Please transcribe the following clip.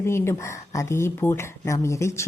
வேண்டும். அதேபோல் நாம் எதை